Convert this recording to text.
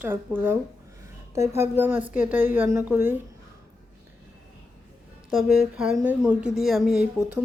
আর পোলাও। তাই ভাবলাম আজকে এটাই রান্না করি। তবে ফার্মের মুরগি দিয়ে আমি এই প্রথম।